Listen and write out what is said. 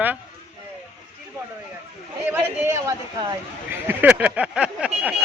এবারে দে আমাদের খাই।